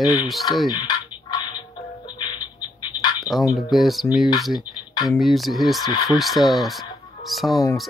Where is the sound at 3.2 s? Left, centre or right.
Centre.